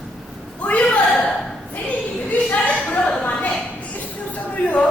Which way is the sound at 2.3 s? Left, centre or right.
Left.